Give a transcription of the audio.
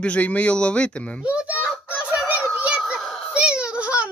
Біже, і ми його ловитимемо. Ну так, то що він б'ється сильно рогами.